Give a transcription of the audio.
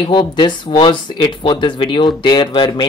I hope this was it for this video. There were many